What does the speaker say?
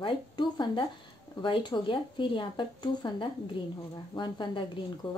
White, 2 फंदा white हो गया, फिर यहाँ पर 2 फंदा ग्रीन होगा, 1 फंदा ग्रीन को।